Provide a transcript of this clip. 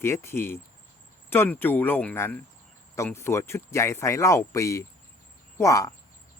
สียที จนจูล่งนั้นต้องสวดชุดใหญ่ใส่เล่าปี ว่า